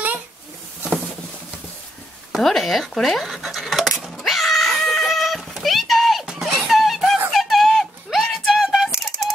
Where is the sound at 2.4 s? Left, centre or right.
Centre.